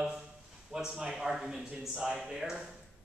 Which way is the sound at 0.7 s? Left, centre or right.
Centre.